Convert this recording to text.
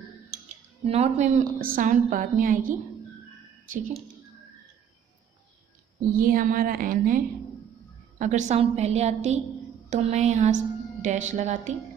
Not में sound बाद में आएगी, ठीक है। ये हमारा एन है, अगर साउंड पहले आती तो मैं यहाँ डैश लगाती।